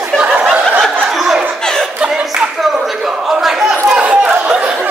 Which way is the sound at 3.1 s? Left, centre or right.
Centre.